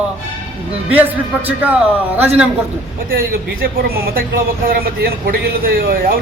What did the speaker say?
BSP ಪಕ್ಷಕ್ಕೆ ರಾಜೀನಾಮೆ ಕೊಡ್ತೀವಿ. ಮತ್ತೆ ಈಗ ಬಿಜೆಪಿ ಅವರು ಮತ ಕೇಳಬೇಕಾದ್ರೆ ಮತ್ತೆ ಏನು ಕೊಡುಗೆ ಇಲ್ಲದೆ ಯಾವ.